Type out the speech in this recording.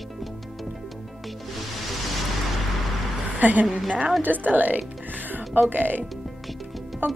I am now just a leg. Okay.